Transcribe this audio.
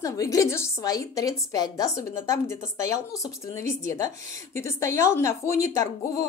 Выглядишь в свои 35, да, особенно там, где ты стоял, ну, собственно, везде, да, где ты стоял на фоне торгового